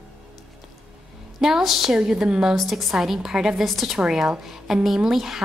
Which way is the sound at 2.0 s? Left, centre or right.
Centre.